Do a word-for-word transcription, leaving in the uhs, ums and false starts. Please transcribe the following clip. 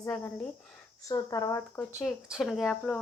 వైజాగ్ అండి. సో తర్వాతకి వచ్చి చిన్న గ్యాప్లో.